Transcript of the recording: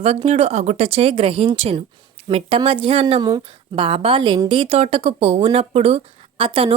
సర్వజ్ఞుడు అగుటచే గ్రహించెను. మిట్ట మధ్యాహ్నము బాబా లెండీ తోటకు పోవునప్పుడు అతను.